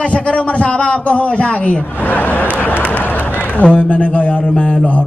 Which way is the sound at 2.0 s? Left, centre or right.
Left.